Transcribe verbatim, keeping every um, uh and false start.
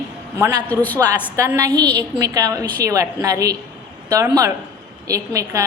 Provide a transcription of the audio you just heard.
मनात रुसवा असतानाही एकमेकाविषयी वाटणारी तळमळ, एकमेका.